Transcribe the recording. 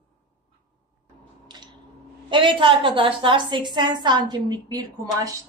Evet arkadaşlar, 80 santimlik bir kumaş.